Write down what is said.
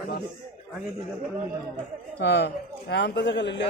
আগে দিতে পরে দিতে হবে। হ্যাঁ, আনতে খালি।